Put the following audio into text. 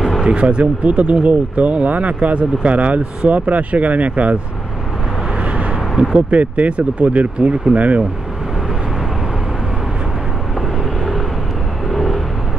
Tem que fazer um puta de um voltão lá na casa do caralho só pra chegar na minha casa. Incompetência do poder público, né, meu?